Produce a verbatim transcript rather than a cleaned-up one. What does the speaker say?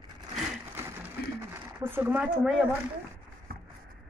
بصوا يا جماعة توميه برضو.